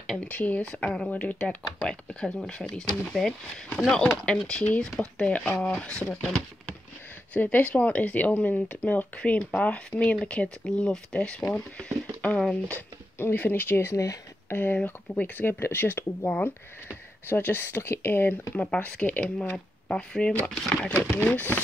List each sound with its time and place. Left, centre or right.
0.2 s speech: left
5.5 s speech: left
6.0 s speech: centre
13.2 s speech: left
14.5 s speech: left
15.4 s speech: left
18.7 s speech: centre